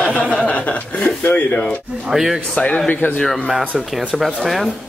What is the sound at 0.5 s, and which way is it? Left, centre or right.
A man's voice, left.